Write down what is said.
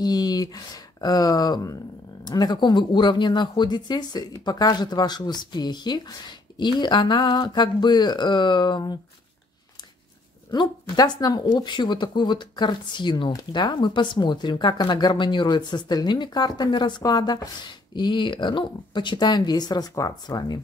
И на каком вы уровне находитесь, покажет ваши успехи. И она как бы ну, даст нам общую вот такую вот картину, да, мы посмотрим, как она гармонирует с остальными картами расклада, и, ну, почитаем весь расклад с вами.